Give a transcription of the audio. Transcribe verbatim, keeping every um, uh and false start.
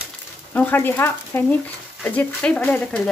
ونخليها ثانيك تزيد تطيب على هذاك.